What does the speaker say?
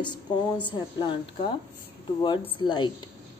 Response है plant का towards light.